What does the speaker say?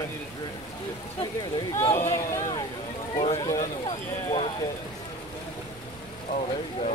Right there, there you go. Work it, work it. Oh, there you go.